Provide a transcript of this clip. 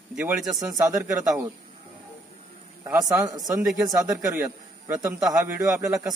दिवाळीचा सण सादर करत आहोत. हा सण देखील सादर करूयात. प्रथमतः हा व्हिडिओ आपल्याला कसा